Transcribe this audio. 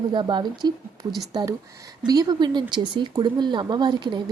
భావించి పూజిస్తారు. బియ్యపు పిండిని చేసి కుడుములను అమ్మవారికి.